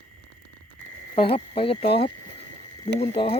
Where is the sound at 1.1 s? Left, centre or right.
Left.